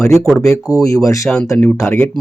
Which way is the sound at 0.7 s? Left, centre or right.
Left.